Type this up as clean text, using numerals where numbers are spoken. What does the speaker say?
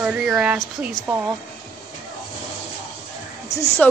Murder your ass, please fall. This is so